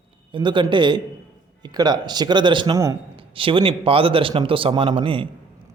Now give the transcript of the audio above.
ఎందుకంటే ఇక్కడ శిఖర దర్శనము శివుని పాద దర్శనంతో సమానమని.